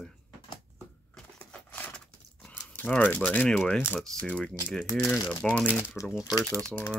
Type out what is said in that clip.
Alright, but anyway, let's see what we can get here. I got Bonnie for the first SR.